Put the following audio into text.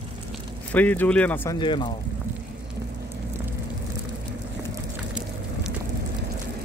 Free Julian Assange now.